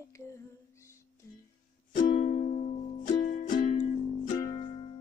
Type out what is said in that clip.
Hösten.